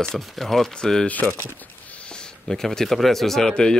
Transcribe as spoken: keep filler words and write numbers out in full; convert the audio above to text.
Jag har ett eh, körkort. Nu kan vi titta på det så du ser att det är.